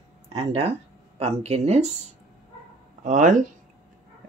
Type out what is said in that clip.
And our pumpkin is all